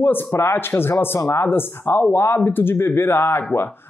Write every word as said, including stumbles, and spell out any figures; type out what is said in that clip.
Duas práticas relacionadas ao hábito de beber água.